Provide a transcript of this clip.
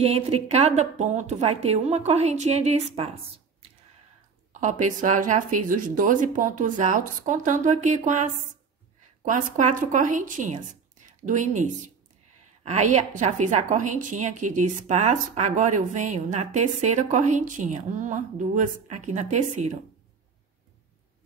E entre cada ponto vai ter uma correntinha de espaço. Ó, pessoal, já fiz os 12 pontos altos, contando aqui com as 4 correntinhas do início. Aí, já fiz a correntinha aqui de espaço, agora eu venho na terceira correntinha, uma, duas, aqui na terceira, ó.